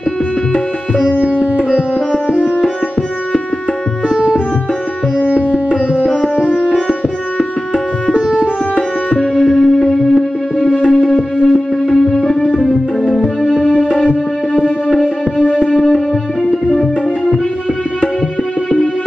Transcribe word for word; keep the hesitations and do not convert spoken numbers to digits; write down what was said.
(no speech)